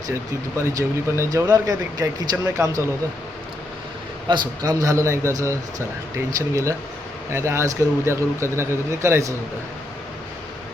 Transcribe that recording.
ती दुपारी जेवली पण नाही. जेवणार काय ते, काय किचनमध्ये काम चालू होतं. असो, काम झालं नाही एकदाचं, चला टेन्शन गेलं. नाही तर आज करू, उद्या करू, कधी ना कधी ते करायचंच होतं.